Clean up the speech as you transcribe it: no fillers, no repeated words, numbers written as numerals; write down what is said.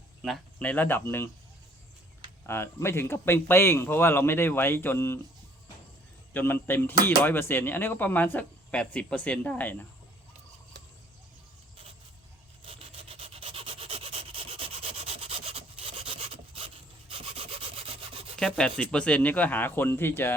นะในระดับหนึ่ง ไม่ถึงกับเป้งๆ เพราะว่าเราไม่ได้ไว้จนมันเต็มที่100%นี่อันนี้ก็ประมาณสัก 80%ได้นะ แค่ 80%นี่ก็หาคนที่จะ